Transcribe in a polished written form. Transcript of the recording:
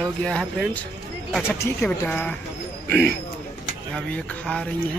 हो गया है फ्रेंड्स। अच्छा ठीक है बेटा, अब ये खा रही हैं।